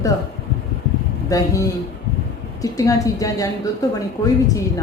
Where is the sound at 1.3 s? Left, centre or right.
Centre.